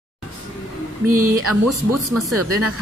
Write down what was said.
มี amuse-bouche มาเสิร์ฟด้วยนะคะ